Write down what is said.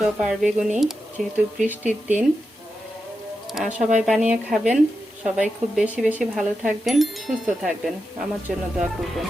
Chop আর বেগুনি, যেহেতু বৃষ্টির দিন, সবাই বানিয়ে খাবেন। সবাই খুব বেশি বেশি ভালো থাকবেন, সুস্থ থাকবেন। আমার জন্য দোয়া করবেন।